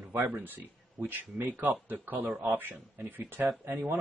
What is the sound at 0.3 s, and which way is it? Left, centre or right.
Speech, right.